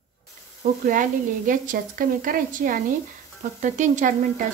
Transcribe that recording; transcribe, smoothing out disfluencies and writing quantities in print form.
उकळी आलेली गॅसच्याच कमी करायची आणि फक्त 3-4 मिनटं.